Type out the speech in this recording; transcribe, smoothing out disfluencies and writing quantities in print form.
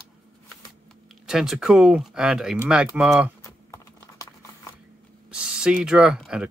Tentacool and a Magmar. Seadra and a